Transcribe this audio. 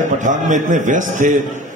पठान में इतने व्यस्त थे।